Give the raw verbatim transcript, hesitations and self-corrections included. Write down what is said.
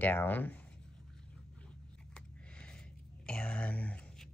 Down. And